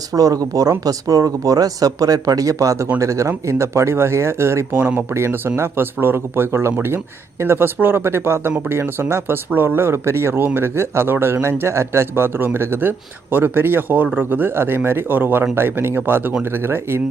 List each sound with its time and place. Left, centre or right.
0.1 s speech: right
4.7 s speech: right